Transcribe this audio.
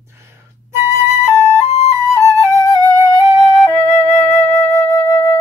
(no speech)